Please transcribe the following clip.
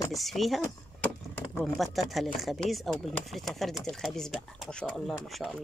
نخبز فيها ونبططها للخبيز أو بنفردها فردة الخبيز بقى. ما شاء الله ما شاء الله.